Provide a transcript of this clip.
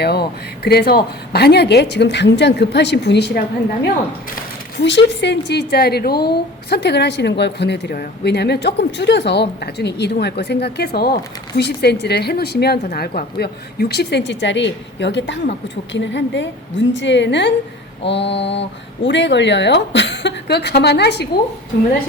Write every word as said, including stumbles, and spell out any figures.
그래서 만약에 지금 당장 급하신 분이시라고 한다면 구십 센티미터짜리로 선택을 하시는 걸 권해드려요. 왜냐하면 조금 줄여서 나중에 이동할 거 생각해서 구십 센티미터를 해놓으시면 더 나을 것 같고요. 육십 센티미터짜리 여기에 딱 맞고 좋기는 한데 문제는 어, 오래 걸려요. 그거 감안하시고 주문하시면.